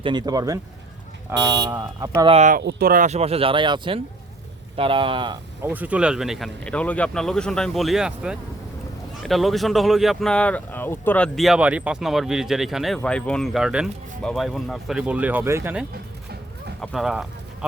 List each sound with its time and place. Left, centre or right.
0.0 s speech: centre
1.7 s speech: centre
5.6 s speech: centre